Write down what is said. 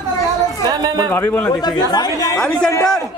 बोल भाभी बोलना दिखेगी। भाभी सेंटर।